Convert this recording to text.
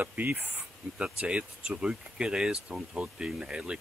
Piff in der Zeit zurückgereist und hat in Heilig.